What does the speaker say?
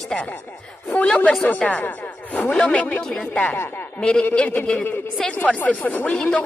फूलों पर सोता, फूलों में खिलता, मेरे इर्द गिर्द सिर्फ और सिर्फ फूल ही तो।